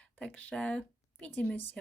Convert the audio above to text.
Także widzimy się.